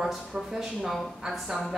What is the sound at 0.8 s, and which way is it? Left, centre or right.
Speech, centre.